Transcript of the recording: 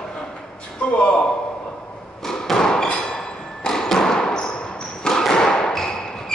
2-all.